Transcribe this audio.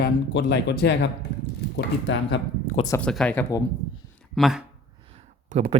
การกดไลค์กดแชร์ครับ กดติดตามครับ กด Subscribe ครับผม มา เพื่อบ่เป็น